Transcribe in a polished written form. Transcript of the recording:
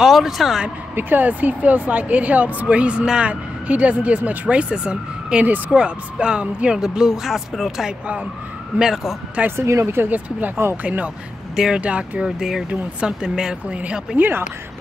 All the time, because he feels like it helps where he doesn't get as much racism in his scrubs, you know, the blue hospital type, medical types, you know, because I guess people are like, oh, okay, no, they're a doctor, they're doing something medically and helping, you know.